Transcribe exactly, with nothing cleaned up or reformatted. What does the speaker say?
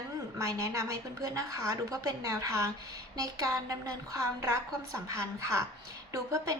ไม่แนะนำให้เพื่อนๆนะคะ ดูเพื่อเป็นแนวทางในการดำเนินความรักความสัมพันธ์ค่ะ ดูเพื่อเป็น